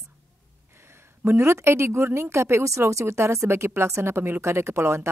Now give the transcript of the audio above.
Menurut Edi Gurning, KPU Sulawesi Utara sebagai pelaksana pemilu kada Kepulauan